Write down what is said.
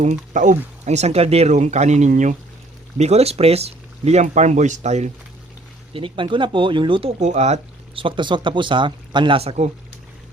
Taob ang isang kalderong kanin ninyo. Bicol Express, Liam Farm Boy style. Tinikman ko na po yung luto ko at swak na swak na po sa panlasa ko.